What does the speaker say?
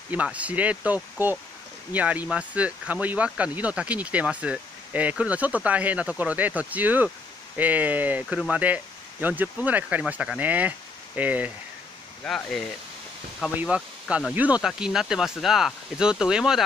今、知床にありますカムイワッカの湯の滝に来ています。来るのちょっと大変なところで、途中、車で40分ぐらいかかりましたかね。カムイワッカの湯の滝になってますが、ずっと上まで。